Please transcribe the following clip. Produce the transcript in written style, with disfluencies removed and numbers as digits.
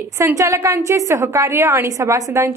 संचालकांचे सहकार्य आणि सभासदांची.